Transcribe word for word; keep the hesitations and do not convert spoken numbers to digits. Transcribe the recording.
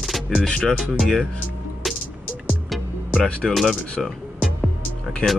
Is it stressful? Yes. But I still love it, so I can't.